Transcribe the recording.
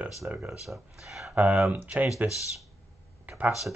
So there we go. So change this capacity.